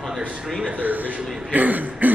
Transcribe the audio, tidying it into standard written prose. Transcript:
On their screen if they're visually impaired.